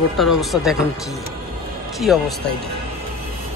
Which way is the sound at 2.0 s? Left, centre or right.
Centre.